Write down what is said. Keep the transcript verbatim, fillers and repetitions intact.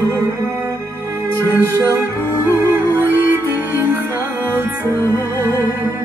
前生不一定好走。